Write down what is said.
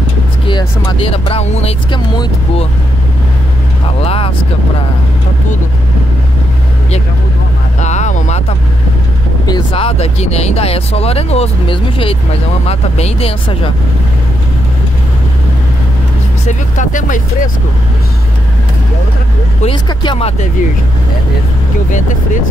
Diz que essa madeira braúna aí diz que é muito boa. Pra lasca, pra tudo. E aqui já mudou a mata. Ah, uma mata pesada aqui, né? Ainda é solo arenoso, do mesmo jeito, mas é uma mata bem densa já. Você viu que tá até mais fresco? É outra coisa. Por isso que aqui a mata é virgem. É mesmo. Porque o vento é fresco.